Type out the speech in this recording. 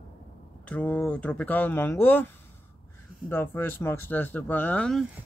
Tropical mango. Da får vi smaksteste på den.